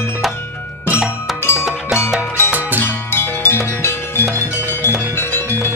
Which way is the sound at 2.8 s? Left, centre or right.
Left.